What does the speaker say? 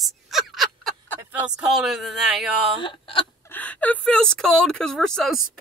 It feels colder than that, y'all. It feels cold because we're so